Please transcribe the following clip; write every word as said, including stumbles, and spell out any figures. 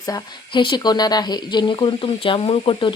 हे शिकवणार आहे, जेणेकरून तुमच्या मूळ कटोरी.